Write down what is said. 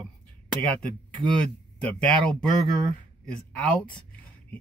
They got the Battle Burger is out.